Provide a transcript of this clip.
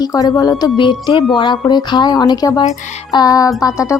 কী করে বলো তো, বেটে বড়া করে খায়। অনেকে আবার পাতাটা।